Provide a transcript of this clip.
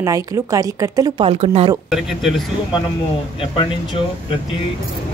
నాయకులు, కార్యకర్తలు పాల్గొన్నారు. అందరికీ తెలుసు, మనము ఎప్పటి నుంచో ప్రతి